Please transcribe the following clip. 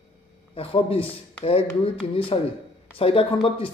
120, 1, 2, 3, 4, চাৰিটা খণ্ডত 30।